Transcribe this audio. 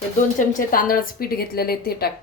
हे 2 चमचे तांदळाचं पीठ घेतलेलं आहे ते टाकते.